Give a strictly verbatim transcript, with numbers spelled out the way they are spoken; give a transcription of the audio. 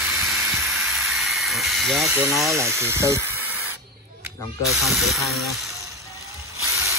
Giá của nó là triệu tư, động cơ không cửa than nha.